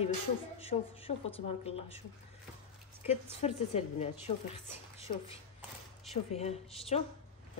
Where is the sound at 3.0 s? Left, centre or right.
Centre.